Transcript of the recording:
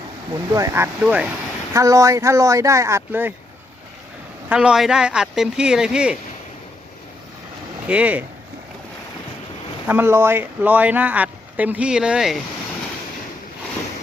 หมุนด้วยอัดด้วย ถ้าลอยได้อัดเลย ถ้าลอยได้อัดเต็มที่เลยพี่ โอเค ถ้ามันลอยลอยนะอัดเต็มที่เลย